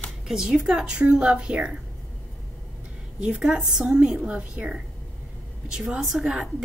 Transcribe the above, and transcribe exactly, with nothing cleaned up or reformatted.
Because you've got true love here. You've got soulmate love here. But you've also got